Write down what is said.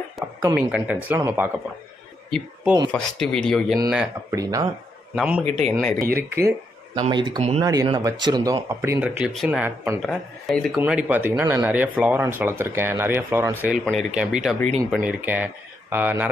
Upcoming கண்டென்ட்ஸ்லாம் நம்ம பார்க்க போகிறோம். இப்போது ஃபஸ்ட்டு வீடியோ என்ன அப்படின்னா, நம்மக்கிட்ட என்ன இருக்குது, நம்ம இதுக்கு முன்னாடி என்னென்ன வச்சுருந்தோம் அப்படின்ற கிளிப்ஸும் நான் ஆட் பண்ணுறேன். இதுக்கு முன்னாடி பார்த்தீங்கன்னா நான் நிறைய ஃப்ளவரான்ஸ் வளர்த்துருக்கேன், நிறைய ஃப்ளவரான் சேல் பண்ணியிருக்கேன், பீட்டா ப்ரீடிங் பண்ணியிருக்கேன்.